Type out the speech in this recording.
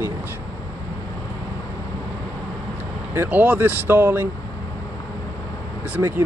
And all this stalling is to make you